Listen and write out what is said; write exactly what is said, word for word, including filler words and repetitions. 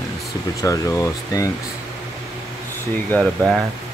The supercharger oil stinks. She got a bath.